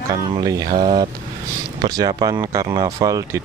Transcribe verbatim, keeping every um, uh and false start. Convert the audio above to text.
Akan melihat persiapan karnaval di.